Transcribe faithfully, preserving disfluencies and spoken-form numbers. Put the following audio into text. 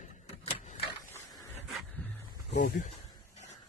Пробіг.